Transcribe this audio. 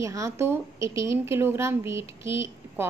यहाँ तो 18 kilogram wheat की।